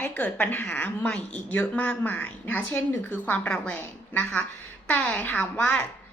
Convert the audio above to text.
ให้เกิดปัญหาใหม่อีกเยอะมากมายนะคะ เช่นหนึ่งคือความระแวงนะคะ แต่ถามว่า